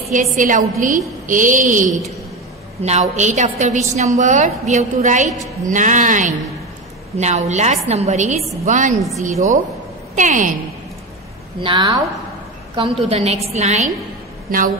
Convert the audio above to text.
Yes, say loudly. 8. Now 8 after which number we have to write? 9. Now last number is 1, 0, 10. Now come to the next line. Now.